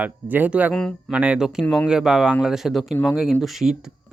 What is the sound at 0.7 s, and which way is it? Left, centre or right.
Speech, centre.